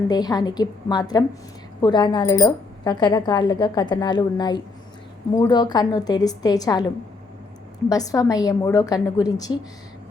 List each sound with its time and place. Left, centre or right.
0.1 s speech: centre